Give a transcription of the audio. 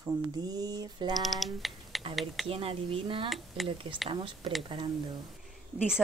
Fondue, flan. A ver quién adivina lo que estamos preparando.